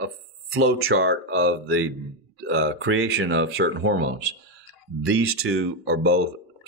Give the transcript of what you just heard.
A flow chart of the creation of certain hormones. These two are both